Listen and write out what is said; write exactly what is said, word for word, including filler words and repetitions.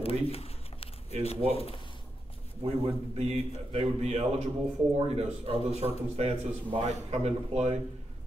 Week is what we would be, they would be eligible for, you know, other circumstances might come into play.